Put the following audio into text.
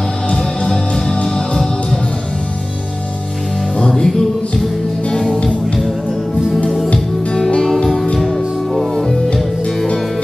On eagle's wings. Oh, yes. Oh, yes, Lord. Yes, Lord.